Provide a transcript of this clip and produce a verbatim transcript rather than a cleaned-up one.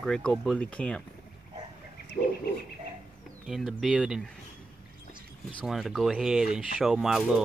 Graco Bully Camp in the building. Just wanted to go ahead and show my little